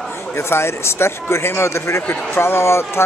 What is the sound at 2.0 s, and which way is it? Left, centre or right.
Speech, left.